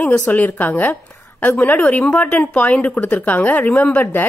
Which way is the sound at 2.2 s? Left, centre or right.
Centre.